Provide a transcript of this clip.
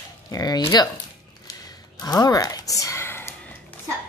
Here you go. All right. So.